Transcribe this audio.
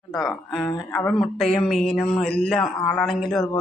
ഉണ്ടോ? അവൻ മുട്ടയും മീനും എല്ലാം ആളാണെങ്കിലും അതുപോലെ.